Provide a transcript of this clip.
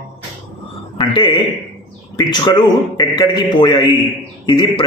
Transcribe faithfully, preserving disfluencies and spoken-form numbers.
అంటే పిచ్చుకలు ఎక్కడికి పోయాయి? ఇది.